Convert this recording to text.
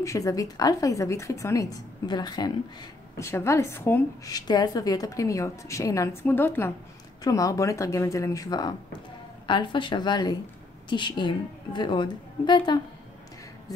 שזווית אלפא היא זווית חיצונית, ולכן היא שווה לסכום שתי הזוויות הפנימיות שאינן צמודות לה. כלומר, בואו נתרגם את זה למשוואה. אלפא שווה ל-90 ועוד בטא.